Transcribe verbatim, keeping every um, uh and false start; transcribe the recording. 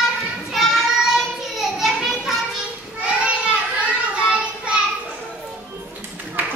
Traveling to the different countries within our kindergarten classroom.